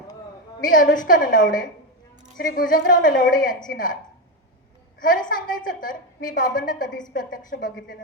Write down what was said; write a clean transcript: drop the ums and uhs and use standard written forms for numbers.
मी अनुष्का नलावडे, श्री भुजंगराव नलावडे यांची नात. खरं सांगायचं तर मी बाबांना कधीच प्रत्यक्ष बघितलेलं.